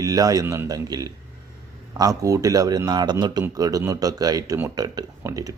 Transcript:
ഇല്ല എന്നുണ്ടെങ്കിൽ ആ കൂട്ടിൽ അവർ നടന്നിട്ടും കെടുന്നിട്ടൊക്കെ ആയിട്ട് മുട്ടയിട്ട് കൊണ്ടിരിക്കും.